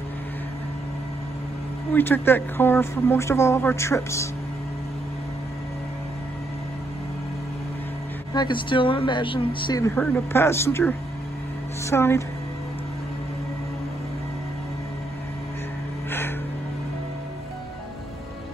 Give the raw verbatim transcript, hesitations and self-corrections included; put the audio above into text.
We took that car for most of all of our trips. I can still imagine seeing her in a passenger side.